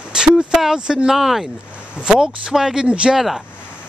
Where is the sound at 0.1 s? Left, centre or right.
Centre.